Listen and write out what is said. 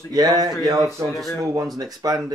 Yeah, I've gone to small ones and expanded.